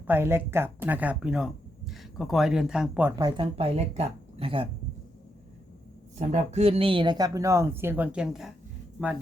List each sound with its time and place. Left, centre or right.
0.1 s speech: centre
3.2 s speech: centre
6.1 s speech: right; by 8.5 s centre